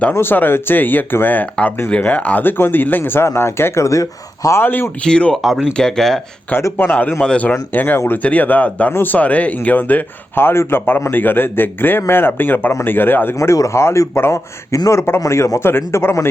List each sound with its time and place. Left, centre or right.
0.1 s speech: left
4.6 s speech: left
5.0 s speech: centre
5.4 s speech: centre
6.7 s speech: left
9.1 s a man's voice: centre